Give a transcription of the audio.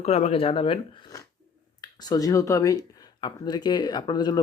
করে আমাকে জানাবেন। সো যেহেতু আমি আপনাদের জন্য।